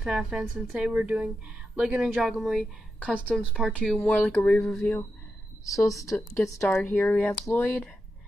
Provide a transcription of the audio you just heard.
FNAF fans, and today we're doing LEGO Ninjago Movie Customs Part 2, more like a re-review. So let's get started here. We have Lloyd.